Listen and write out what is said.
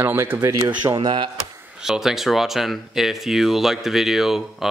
And I'll make a video showing that. So thanks for watching. If you liked the video,